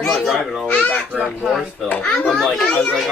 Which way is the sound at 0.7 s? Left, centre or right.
Centre.